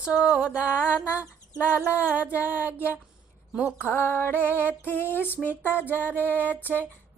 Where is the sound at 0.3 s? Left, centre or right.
Centre.